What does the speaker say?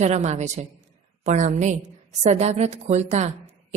શરમ આવે છે, પણ અમને સદાવ્રત ખોલતા.